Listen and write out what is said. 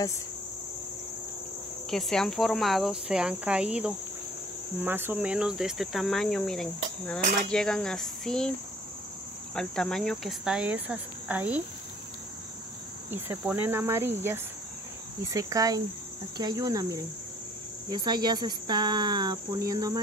Que se han formado se han caído, más o menos de este tamaño, miren, nada más llegan así al tamaño que está esas ahí y se ponen amarillas y se caen. Aquí hay una, miren, esa ya se está poniendo amarilla.